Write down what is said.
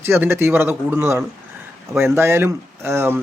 അതിന്റെ തീവ്രത കൂടുന്നതാണ്. അപ്പോൾ എന്തായാലും.